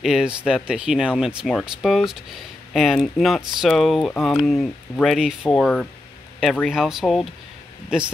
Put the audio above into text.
is that the heating element's more exposed and not so ready for every household. This